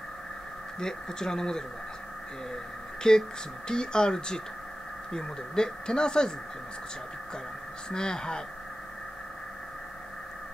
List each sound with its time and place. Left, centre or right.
0.7 s speech: centre
3.0 s speech: centre
7.9 s speech: centre